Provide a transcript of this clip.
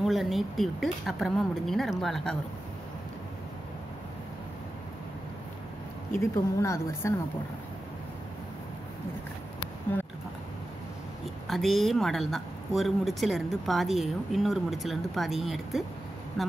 நூலை நீட்டி விட்டு அப்புறமா முடிஞ்சிங்கன்னா ரொம்ப அழகாக வரும். இது இப்போ மூணாவது வருஷம் நம்ம போடுறோம். இதுக்கு மூணு இருக்கும். அதே மாடல் தான். ஒரு முடிச்சிலேருந்து பாதியையும் இன்னொரு முடிச்சிலேருந்து பாதியையும் எடுத்து நம்ம.